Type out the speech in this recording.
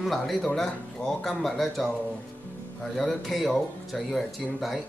咁嗱呢度咧，我今日咧就有啲 K 就要嚟墊底。